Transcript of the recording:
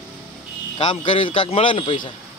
કામ કર્યું તો કાંઈક મળે ને પૈસા.